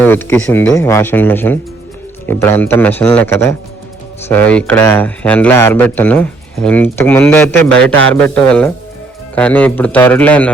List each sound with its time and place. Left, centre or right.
0.0 s a man's voice: centre